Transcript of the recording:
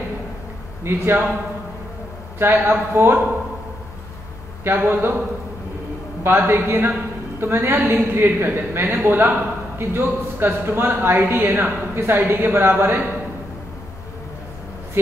नीचे आओ, चाहे अब 4 क्या बोल दो, बात देखिए ना। तो मैंने यहाँ लिंक क्रिएट कर दिया। मैंने बोला कि जो कस्टमर आईडी है ना वो किस आईडी के बराबर है,